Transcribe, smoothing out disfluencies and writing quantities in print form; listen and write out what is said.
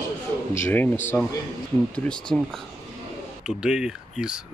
Jameson. Interesting. Today is